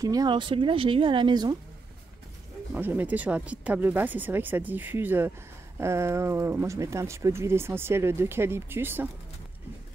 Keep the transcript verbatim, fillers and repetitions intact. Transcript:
Lumière. Alors celui-là, j'ai eu à la maison. Moi, je le mettais sur la petite table basse et c'est vrai que ça diffuse. Euh, moi, je mettais un petit peu d'huile essentielle d'eucalyptus.